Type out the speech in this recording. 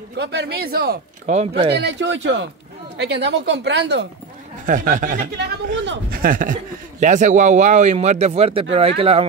Con permiso. Compe. No tiene chucho. Es que andamos comprando. Si no tiene, que le hagamos uno. Le hace guau guau y muerde fuerte, pero hay que la.